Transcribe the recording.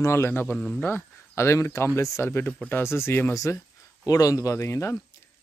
நாள் என்ன பண்ணணும்னா அதே மாதிரி complex sulphate potash CMS கூட வந்து பார்த்திங்கன்னா.